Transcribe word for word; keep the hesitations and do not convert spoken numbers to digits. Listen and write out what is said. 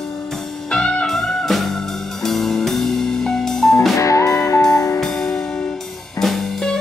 (no speech)